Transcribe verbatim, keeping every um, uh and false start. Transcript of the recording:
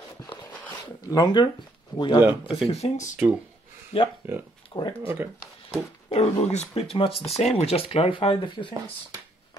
longer. We added a few Yeah, I think things. Two. Yeah. Yeah. Correct. Okay. Cool. The rulebook is pretty much the same. We just clarified a few things.